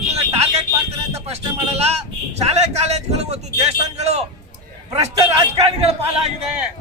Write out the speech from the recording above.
Target ಮಾಡ್ತಾರೆ ಅಂತ ಪ್ರಶ್ನೆ ಮಾಡಲ್ಲ. ಶಾಲೆ ಕಾಲೇಜುಗಳು ಮತ್ತು ದೇವಸ್ಥಾನಗಳು ಭ್ರಷ್ಟ ರಾಜಕಾರಣಿಗಳ ಪಾಲಾಗಿದೆ.